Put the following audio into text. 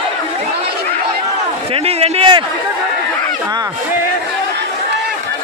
शेंडी शेंडी. हा.